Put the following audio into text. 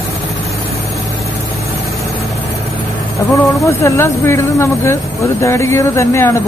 അപ്പോൾ ഓൾമോസ്റ്റ് എല്ലാ സ്പീഡിലും നമുക്ക് ഒരു തേർഡ് ഗിയർ തന്നെയാണ്.